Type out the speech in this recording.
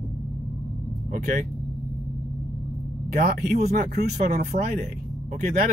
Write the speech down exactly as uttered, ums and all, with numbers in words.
Okay? God, he was not crucified on a Friday. Okay, that